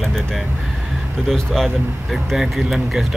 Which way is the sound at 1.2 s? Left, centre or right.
Centre.